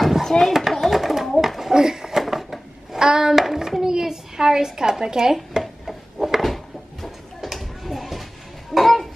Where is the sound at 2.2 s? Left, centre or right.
Centre.